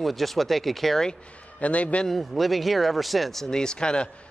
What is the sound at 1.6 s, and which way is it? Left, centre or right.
Speech, left.